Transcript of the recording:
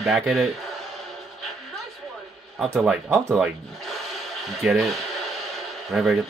Back at it. I'll have to get it whenever I get.